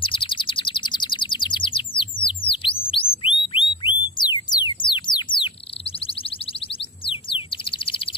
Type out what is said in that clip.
(no speech)